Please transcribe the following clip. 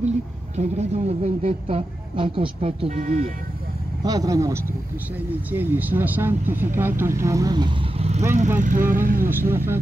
Che gridano vendetta al cospetto di Dio. Padre nostro, che sei nei cieli, sia santificato il tuo nome, venga il tuo regno, sia fatta